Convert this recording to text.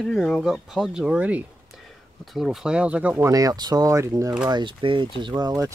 And I've got pods already. Lots of little flowers. I got one outside in the raised beds as well. That's